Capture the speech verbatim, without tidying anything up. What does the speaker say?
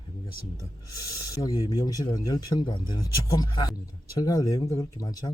해보겠습니다. 여기 미용실은 열 평도 안 되는 조그만합니다. 철거할 내용도 그렇게 많지 않고.